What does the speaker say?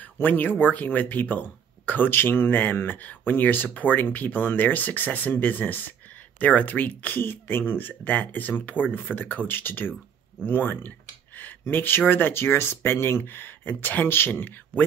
When you're working with people, coaching them, when you're supporting people in their success in business, there are three key things that is important for the coach to do. One, make sure that you're spending attention with